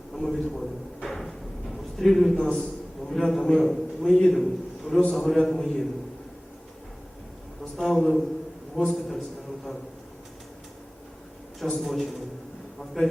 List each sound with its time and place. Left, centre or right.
0.1 s a man's voice: centre
1.0 s a sound: centre
4.9 s a man's voice: centre
7.8 s a man's voice: centre
11.6 s a man's voice: centre